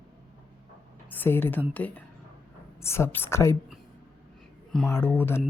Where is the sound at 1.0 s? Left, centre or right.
Centre.